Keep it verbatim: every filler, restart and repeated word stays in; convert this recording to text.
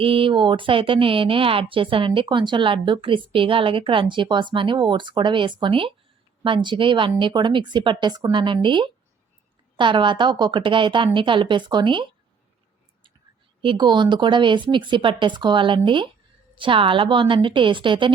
ఈ ఓట్స్ అయితే నేనే యాడ్ చేశానండి. కొంచెం లడ్డు క్రిస్పీగా అలాగే క్రంచీ కోసమని ఓట్స్ కూడా వేసుకొని మంచిగా ఇవన్నీ కూడా మిక్సీ పట్టేసుకున్నానండి. తర్వాత ఒక్కొక్కటిగా అయితే అన్నీ కలిపేసుకొని ఈ గోందు కూడా వేసి మిక్సీ పట్టేసుకోవాలండి. చాలా బాగుందండి టేస్ట్ అయితే.